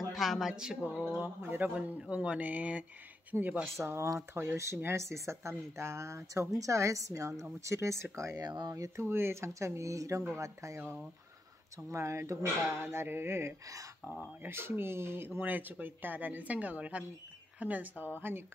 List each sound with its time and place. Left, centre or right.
0.1 s a woman's voice: centre
0.5 s a woman's voice: centre
1.2 s speech: right
1.8 s speech: centre
3.7 s a woman's voice: right
9.0 s a woman's voice: right
11.9 s speech: right